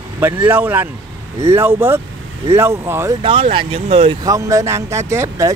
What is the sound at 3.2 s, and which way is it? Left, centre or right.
Speech, right.